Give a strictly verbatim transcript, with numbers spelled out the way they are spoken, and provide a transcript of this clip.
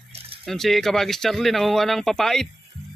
Yun si Kabagis Charlie, nangunguha ng papait.